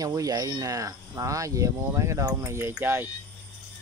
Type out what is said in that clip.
Nha quý vị nè, nó về mua mấy cái đôn này về chơi.